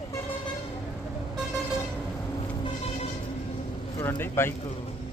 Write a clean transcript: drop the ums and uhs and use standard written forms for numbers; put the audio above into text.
చూడండి బైక్.